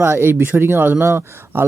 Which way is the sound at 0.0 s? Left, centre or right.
Right.